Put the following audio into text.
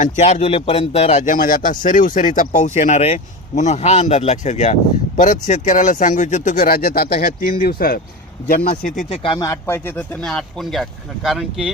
आणि 4 जुलैपर्यंत राज्यामध्ये आता सरीवसरीचा पाऊस येणार आहे, म्हणून हा अंदाज लक्षात घ्या. परत शेतकऱ्याला सांगू इच्छितो की राज्यात आता ह्या 3 दिवसात ज्यांना शेतीचे कामे आटपायचे तर त्यांनी आटपून घ्या, कारण की.